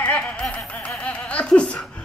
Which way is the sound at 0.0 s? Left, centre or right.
Centre.